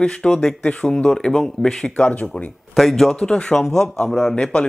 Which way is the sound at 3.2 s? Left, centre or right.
Centre.